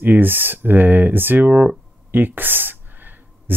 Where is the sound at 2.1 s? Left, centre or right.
Right.